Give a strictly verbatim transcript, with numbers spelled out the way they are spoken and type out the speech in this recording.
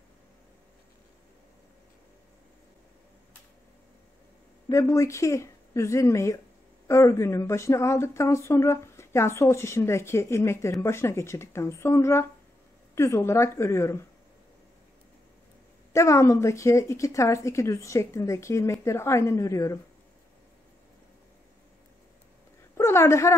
Ve bu iki düz ilmeği örgünün başına aldıktan sonra, yani sol şişimdeki ilmeklerin başına geçirdikten sonra düz olarak örüyorum. Devamındaki iki ters iki düz şeklindeki ilmekleri aynen örüyorum. Buralarda her